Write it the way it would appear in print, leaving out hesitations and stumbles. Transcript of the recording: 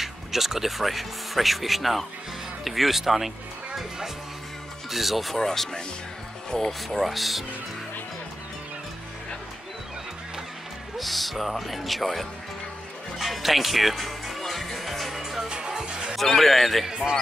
We just got the fresh, fresh fish now. The view is stunning. This is all for us, man. All for us. So enjoy it. Thank you. Complimenti.